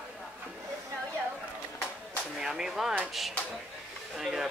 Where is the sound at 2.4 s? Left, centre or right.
Centre.